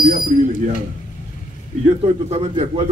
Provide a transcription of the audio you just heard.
Vía privilegiada. Y yo estoy totalmente de acuerdo.